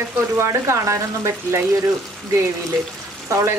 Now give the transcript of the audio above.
ഒരുപാട് കാണാനൊന്നും പറ്റില്ല ഈ ഒരു ഗ്രേവിയിൽ. സവോളയൊക്കെ.